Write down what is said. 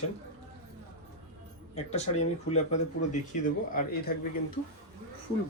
একটা শাড়ি আমি খুলে আপনাদের পুরো দেখিয়ে দেবো। আর এই থাকবে কিন্তু ফুল।